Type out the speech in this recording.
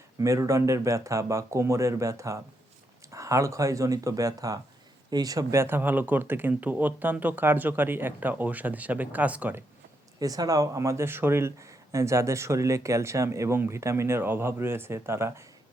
মেরুদণ্ডের ব্যথা বা কোমরের ব্যথা, হাড় ক্ষয়জনিত ব্যথা, এইসব ব্যথা ভালো করতে কিন্তু অত্যন্ত কার্যকারী একটা ঔষধ হিসাবে কাজ করে। এছাড়াও আমাদের শরীর, যাদের শরীরে ক্যালসিয়াম এবং ভিটামিনের অভাব রয়েছে তারা।